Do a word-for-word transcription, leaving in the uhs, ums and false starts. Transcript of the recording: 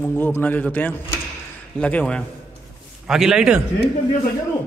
मंगू अपना क्या कहते हैं लगे हुए हैं। आगे लाइट चेंज कर दिया था क्या?